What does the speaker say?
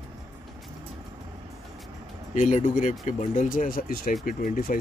ये लड्डू ग्रेप के बंडल्स है, ऐसा इस टाइप के 25।